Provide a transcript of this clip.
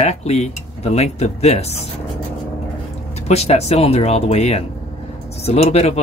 Exactly the length of this to push that cylinder all the way in. So it's a little bit of